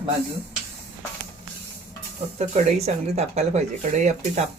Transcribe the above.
भाजून. फक्त कढई चांगली तापायला पाहिजे. कढई आपली.